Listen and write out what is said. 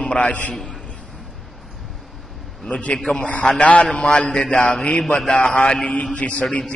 راشي، نو چې کوم حلال مال دی د هغې به دا حال وي چې سړي.